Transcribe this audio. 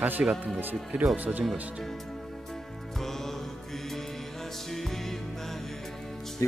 가시 같은 것이 필요 없어진 것이죠.